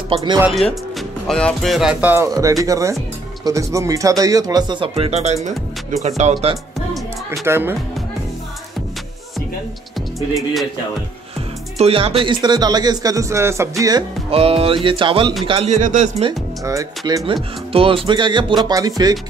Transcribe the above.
पकने वाली है और यहाँ पे रायता रेडी कर रहे हैं। तो देख सकते हो मीठा दही है, थोड़ा सा सपरेटा टाइम में जो खट्टा होता है इस टाइम में। चिकन फिर एक चावल। तो यहाँ पे इस तरह डाला गया इसका जो सब्जी है, और ये चावल निकाल लिया गया था इसमें एक प्लेट में। तो उसमें क्या किया, पूरा पानी फेंक।